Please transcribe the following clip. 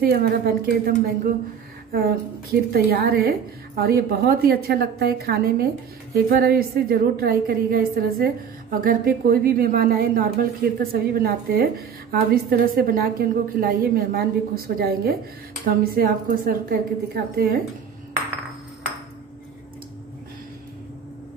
ये हमारा बनके एकदम मैंगो खीर तैयार है और ये बहुत ही अच्छा लगता है खाने में। एक बार अभी इसे ज़रूर ट्राई करिएगा इस तरह से। और घर पे कोई भी मेहमान आए, नॉर्मल खीर तो सभी बनाते हैं, आप इस तरह से बना के उनको खिलाइए, मेहमान भी खुश हो जाएंगे। तो हम इसे आपको सर्व करके दिखाते हैं।